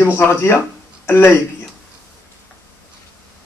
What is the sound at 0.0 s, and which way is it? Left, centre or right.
Speech, left.